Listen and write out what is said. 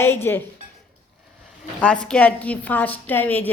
এই যে আজকে আর কি ফার্স্ট টাইম এই যে।